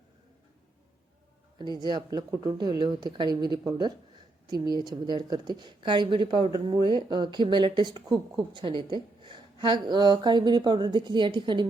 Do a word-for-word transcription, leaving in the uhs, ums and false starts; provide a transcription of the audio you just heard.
आणि जे आपलं कुटून ठेवले होते काळी मिरी पावडर, ती मी याच्यामध्ये ॲड करते. काळी मिरी पावडरमुळे खिम्याला टेस्ट खूप खूप छान येते. हा काळी मिरी पावडर देखील या ठिकाणी.